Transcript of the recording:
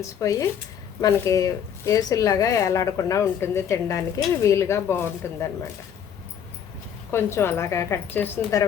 కలిసిపోయి మనకి ఏసుల్లాగా ఏలాడకుండా ఉంటుంది, తినడానికి వీలుగా బాగుంటుంది అనమాట. కొంచెం అలాగా కట్ చేసిన తర్వాత.